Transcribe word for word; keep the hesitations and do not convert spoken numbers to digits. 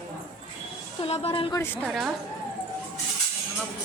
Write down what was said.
తులాభారాలు కూడా ఇస్తారా?